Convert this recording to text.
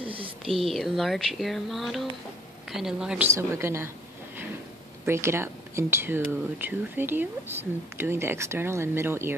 This is the large ear model, kind of large, so we're gonna break it up into two videos. I'm doing the external and middle ear.